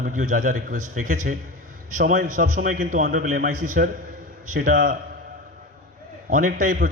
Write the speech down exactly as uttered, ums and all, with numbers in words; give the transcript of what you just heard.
কমিটিও যা যা রিকোয়েস্ট রেখেছে, সময় সবসময় কিন্তু honourable MIC sir সেটা অনেকটাই।